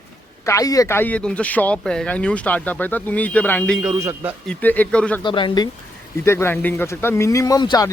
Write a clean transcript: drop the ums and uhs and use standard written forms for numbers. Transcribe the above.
काही आहे, तुमचं शॉप आहे, काही न्यू स्टार्टअप आहे, तर तुम्ही इथे ब्रँडिंग करू शकता. इथे एक करू शकता ब्रँडिंग, इथे एक ब्रँडिंग करू शकता. Minimum charges.